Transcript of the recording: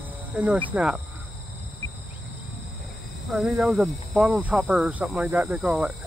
Into a snap. I think that was a bottle topper or something like that they call it.